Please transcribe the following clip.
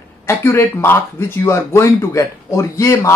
accurate mark which you are going to get. और ये